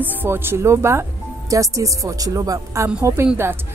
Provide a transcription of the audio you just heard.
For Chiloba, justice for Chiloba. I'm hoping that